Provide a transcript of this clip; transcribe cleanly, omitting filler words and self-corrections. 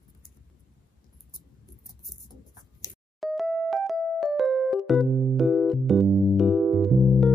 (no speech)